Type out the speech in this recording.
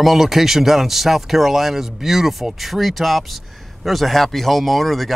I'm on location down in South Carolina's beautiful Treetops. There's a happy homeowner. They got